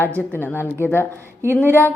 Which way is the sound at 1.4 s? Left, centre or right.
Right.